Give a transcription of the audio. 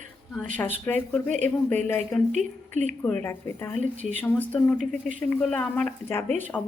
Subscribe করবে এবং bell আইকনটি ক্লিক করে রাখবে, তাহলে যে সমস্ত নোটিফিকেশনগুলো আমার যাবে।